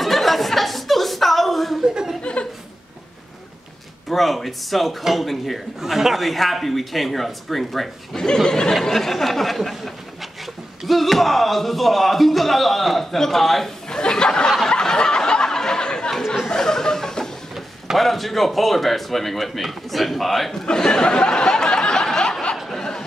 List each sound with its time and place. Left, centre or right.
0.0 s chuckle: centre
2.3 s chuckle: left
4.1 s speech: centre
9.0 s speech: centre
13.8 s a sound: centre
17.6 s a sound: centre
18.0 s speech: centre
20.6 s a sound: centre
22.7 s chuckle: centre